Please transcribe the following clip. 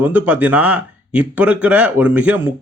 வந்து பார்த்தீங்கன்னா இப்போ இருக்கிற ஒரு மிக